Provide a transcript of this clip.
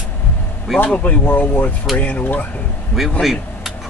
Probably World War III and We will be.